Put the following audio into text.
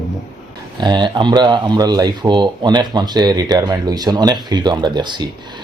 আমরা লাইফও অনেক মানুষে রিটায়ারমেন্ট লইছইন, অনেক ফিল্ডও আমরা দেখছি।